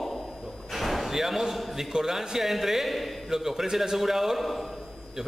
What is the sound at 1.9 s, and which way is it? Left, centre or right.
Speech, centre.